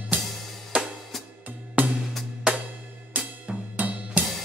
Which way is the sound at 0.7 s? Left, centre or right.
Right.